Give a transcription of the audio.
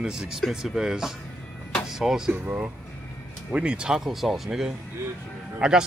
This expensive ass salsa, bro. We need taco sauce, nigga. I got.